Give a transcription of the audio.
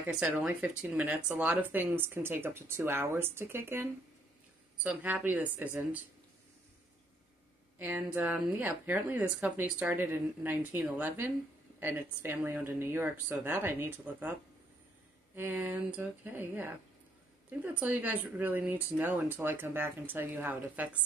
Like I said, only 15 minutes. A lot of things can take up to 2 hours to kick in. So I'm happy this isn't. And yeah, apparently this company started in 1911 and it's family owned in New York, so that I need to look up. And okay, yeah. I think that's all you guys really need to know until I come back and tell you how it affects.